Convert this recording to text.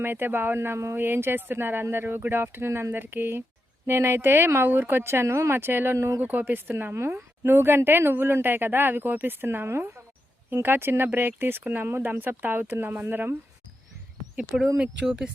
మేమైతే బాగున్నాము. ఏం చేస్తున్నారు అందరూ? గుడ్ ఆఫ్టర్నూన్ అందరికీ. నేనైతే మా ఊరికి వచ్చాను. మా చేలో నూగు కోపిస్తున్నాము. నూగంటే నువ్వులు ఉంటాయి కదా, అవి కోపిస్తున్నాము. ఇంకా చిన్న బ్రేక్ తీసుకున్నాము, థమ్స్అప్ తాగుతున్నాము అందరం. ఇప్పుడు మీకు.